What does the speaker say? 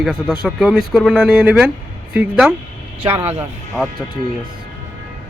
ঠিক আছে দর্শক, কেউ মিস করবেন না, নিয়ে নেবেন। ফিক্স দাম 4000। আচ্ছা ঠিক আছে।